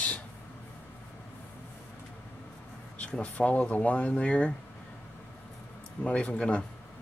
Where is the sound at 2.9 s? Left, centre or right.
Centre.